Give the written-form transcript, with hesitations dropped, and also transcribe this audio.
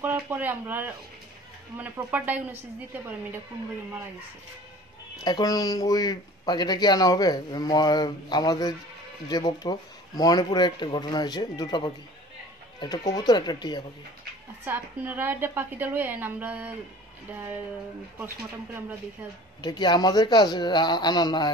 করার পরে আমরা মানে প্রপার ডায়াগনোসিস দিতে পারি এটা কোন রোগে মারা গেছে। এখন ওই পাখিটা কি আনা হবে? আমাদের যে বক্তব্য, মহানপুরে একটা ঘটনা হয়েছে, দুটো পাখি, একটা কবুতর একটা টিয়া পাখি। আচ্ছা, আপনারা এটা পাখিটা লয়ে আইন, আমরা এটা পোস্টমর্টম করে আমরা দেখা। এটা কি আমাদের কাজ আনা না?